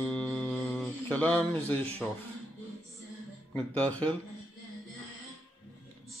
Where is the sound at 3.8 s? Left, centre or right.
Centre.